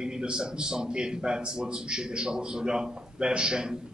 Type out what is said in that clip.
Mindössze 22 perc volt szükséges ahhoz, hogy a verseny.